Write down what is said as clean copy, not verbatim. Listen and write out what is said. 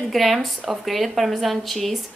Grams of grated Parmesan cheese.